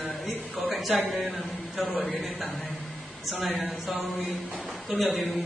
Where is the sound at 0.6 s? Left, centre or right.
Centre.